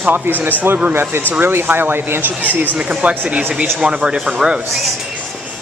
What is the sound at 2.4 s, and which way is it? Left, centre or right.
Speech, right.